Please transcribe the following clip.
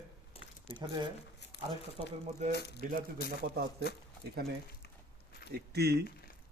এখানে আরেকটা টবের মধ্যে বিলাতি ধনিয়া পাতা আছে। এখানে একটি।